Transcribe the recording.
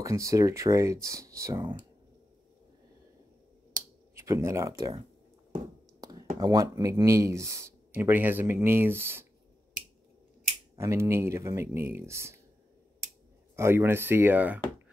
Consider trades, so just putting that out there. I want McNees. Anybody has a McNees? I'm in need of a McNees. Oh, you want to see?